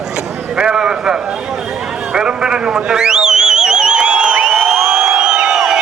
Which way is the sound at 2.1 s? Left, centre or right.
Centre.